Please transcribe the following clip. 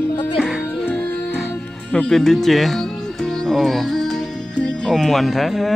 มาเป็นดีเจ โอ้ โอ้ ม่วนแท้